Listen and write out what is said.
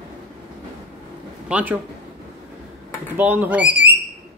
Pancho, put the ball in the hole.